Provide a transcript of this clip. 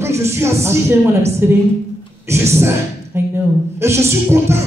Quand je suis assis, Often when I'm sitting, je sais I know. Et je suis content.